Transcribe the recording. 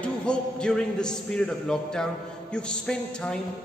Do hope during this period of lockdown you've spent time